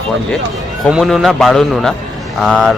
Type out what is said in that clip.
যে কমুনও না, বাড়নও না। আর।